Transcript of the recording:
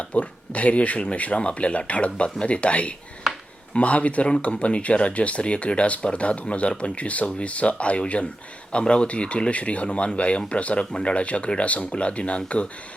नागपूर. धैर्यशील मेश्राम आपल्याला ठळक बातम्या देत आहे. महावितरण कंपनीच्या राज्यस्तरीय क्रीडा स्पर्धा 2025-26चं आयोजन अमरावती येथील श्री हनुमान व्यायाम प्रसारक मंडळाच्या क्रीडा संकुलात दिनांक.